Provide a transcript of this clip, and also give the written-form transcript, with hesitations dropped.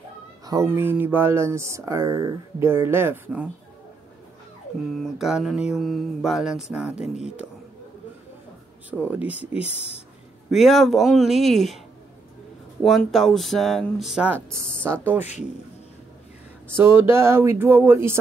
How many balance are there left, no? Kung magkano na yung balance natin dito. So this is, we have only 1,000 sats, Satoshi. So the withdrawal is